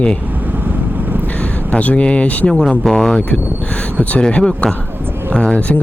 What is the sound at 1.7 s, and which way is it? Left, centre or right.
Speech, left.